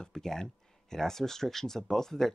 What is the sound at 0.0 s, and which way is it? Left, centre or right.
Speech, centre.